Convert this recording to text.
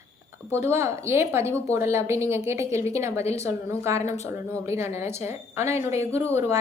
பொதுவாக ஏன் பதிவு போடலை அப்படின்னு நீங்கள் கேட்ட கேள்விக்கு நான் பதில் சொல்லணும், காரணம் சொல்லணும் அப்படின்னு நான் நினச்சேன். ஆனால் என்னுடைய குரு ஒரு